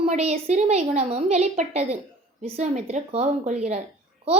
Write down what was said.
உம்முடைய சிறுமை குணமும் வெளிப்பட்டது. விஸ்வாமித்திரர் கோபம் கொள்கிறார்.